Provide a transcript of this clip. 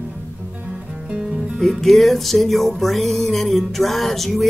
It gets in your brain and it drives you